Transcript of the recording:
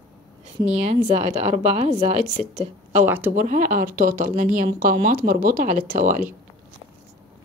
2 زائد 4 زائد 6، أو أعتبرها R total لأن هي مقاومات مربوطة على التوالي.